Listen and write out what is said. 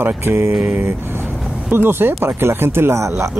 Para que, pues no sé, para que la gente la